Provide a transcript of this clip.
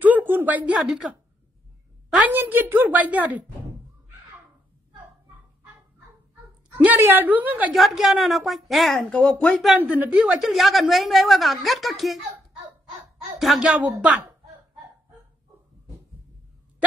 Cul kun guac dhia̱a̱t di̱t kä. A nyin ji̱t cul guac dhia̱a̱t di̱t. Nyɛ riɛl duŋ in kɛ jɔ̱t kiɛn ɛn a kuac ɛn kɛ wä kuec bɛn thi̱n di wä ci liak ɛ nuɛy nuɛy wek a gɛt kä kiec. Cak ja wä bal.